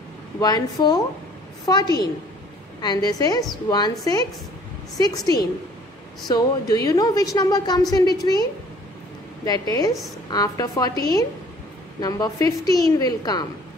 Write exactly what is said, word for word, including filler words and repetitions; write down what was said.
one four, fourteen. And this is one six, sixteen. So do you know which number comes in between? That is, after fourteen, number fifteen will come.